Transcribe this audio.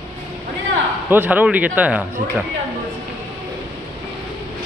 아니야. 너 잘 어울리겠다, 야, 진짜. 너를 위한 너 지금.